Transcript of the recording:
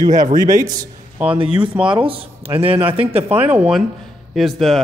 Do have rebates on the youth models. And then I think the final one is the